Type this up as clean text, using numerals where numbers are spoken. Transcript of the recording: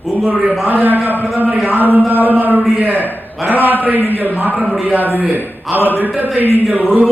உங்களுடைய பாஜக பிரதமர் யார் வந்தாலும் அவருடைய வரலாற்றை நீங்கள் மாற்ற முடியாது. அவர் திட்டத்தை நீங்கள்.